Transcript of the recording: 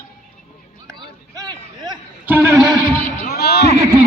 Chanderghat cricket.